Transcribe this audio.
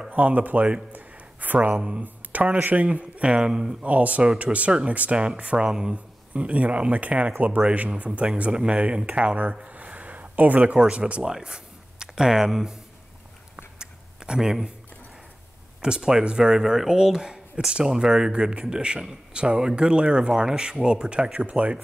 On the plate from tarnishing and also to a certain extent from, you know, mechanical abrasion from things that it may encounter over the course of its life. And I mean, this plate is very, very old. It's still in very good condition. So a good layer of varnish will protect your plate.